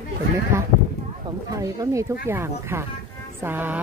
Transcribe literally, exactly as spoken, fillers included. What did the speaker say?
เห็นไหมคะ ของไทยก็มีทุกอย่างค่ะ สา